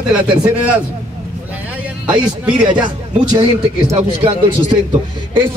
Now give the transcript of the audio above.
De la tercera edad. Ahí, mire allá, mucha gente que está buscando el sustento.